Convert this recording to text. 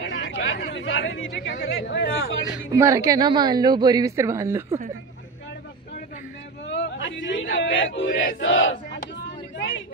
हमारा कहना मान लो, बोरी बिस्तर बांध लो। 80 90 पूरे 100।